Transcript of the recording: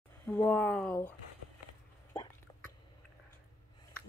Wow.